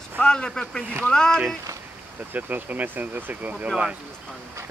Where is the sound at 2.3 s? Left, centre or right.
Right.